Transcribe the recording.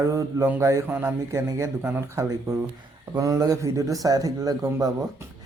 আৰু লং গাড়ীখন আমি কেনেকৈ দোকানত খালী কৰোঁ, আপোনালোকে ভিডিঅ'টো চাই থাকিলে গম পাব।